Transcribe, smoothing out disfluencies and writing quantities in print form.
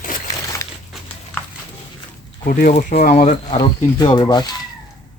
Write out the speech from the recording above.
খুঁটি অবশ্য আমাদের আরও কিনতে হবে বাঁশ।